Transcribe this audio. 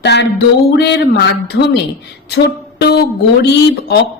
তার দৌড়ের মাধ্যমে ছোট্ট গরিব।